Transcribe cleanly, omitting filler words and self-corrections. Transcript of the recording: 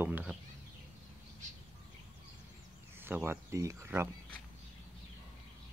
มนะครับ สวัสดีครับ